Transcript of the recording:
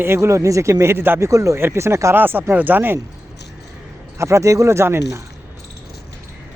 এগুলো নিজেকে মেহেদি দাবি করলো, এর পিছনে কারা আছে আপনারা জানেন? আপনারা তো এগুলো জানেন না।